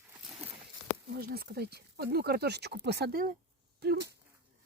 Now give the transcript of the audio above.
Можна сказати, одну картошечку посадили, плюм.